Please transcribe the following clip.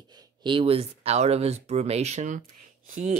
He was out of his brumation. He